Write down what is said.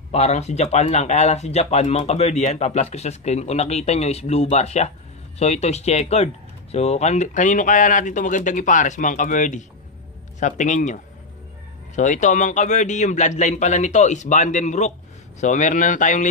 Parang si Japan lang. Kaya lang si Japan, mga ka-birdie, yan, pa-flash ko sa screen. Kung nakita nyo is blue bar siya. So ito is checkered. So kanino kaya natin ito magandang ipares, mga ka-birdie? Sa tingin nyo. So ito, mga ka-birdie, yung bloodline pala nito is Vandenbroek. So meron na tayong